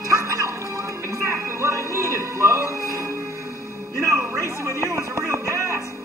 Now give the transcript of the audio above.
Exactly what I needed, Flo. You know, racing with you is a real gas.